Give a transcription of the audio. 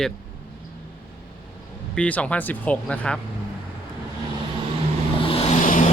ปี 2016 นะครับ